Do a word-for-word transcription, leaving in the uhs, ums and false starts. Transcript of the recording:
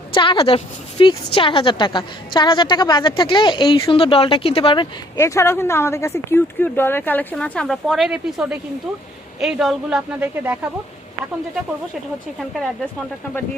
চার হাজার ফিক্স, চার হাজার টাকা। চার হাজার টাকা বাজেট থাকলে এই সুন্দর ডলটা কিনতে পারবেন। এছাড়াও কিন্তু আমাদের কাছে কিউট কিউট ডলের কালেকশন আছে। আমরা পরের এপিসোডে কিন্তু এই ডলগুলো আপনাদেরকে দেখাবো। এখন যেটা করবো সেটা হচ্ছে এখানকার address, contact number দিয়ে।